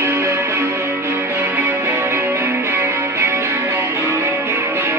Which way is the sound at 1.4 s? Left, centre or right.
Right.